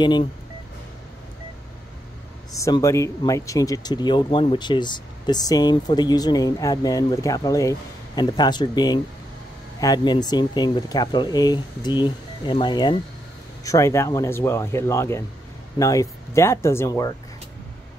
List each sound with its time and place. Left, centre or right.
0.0 s speech: centre
2.5 s speech: centre